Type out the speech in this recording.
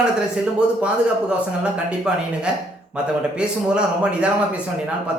செல்லும்போது பாதுகாப்பு கவசங்கள்லாம் கண்டிப்பாக அணியணுங்க. மற்றவங்கள்ட்ட பேசும்போதெல்லாம் ரொம்ப நிதானமாக பேச வேண்டிய நாள்.